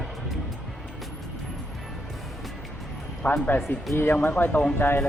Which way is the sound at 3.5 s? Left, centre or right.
Left.